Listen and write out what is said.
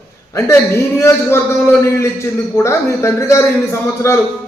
అంటే నీ నియోజకవర్గంలో నీళ్ళు ఇచ్చింది కూడా మీ తండ్రి గారు ఇన్ని సంవత్సరాలు.